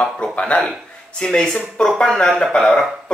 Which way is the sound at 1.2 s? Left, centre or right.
Centre.